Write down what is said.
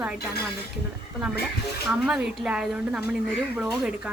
ആയിട്ടാണ് വന്നിരിക്കുന്നത്. അപ്പോൾ നമ്മുടെ അമ്മ വീട്ടിലായതുകൊണ്ട് നമ്മൾ ഇന്നൊരു വ്ളോഗ് എടുക്കാൻ.